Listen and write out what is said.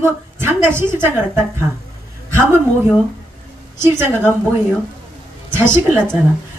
장가 시집장가를 딱 가. 가면 뭐요? 시집장가 가면 뭐예요? 자식을 낳잖아.